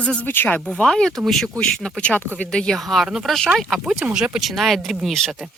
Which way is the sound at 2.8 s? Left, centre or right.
Centre.